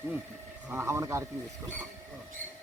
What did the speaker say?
హవన కార్యక్రమం చేసుకున్నాం.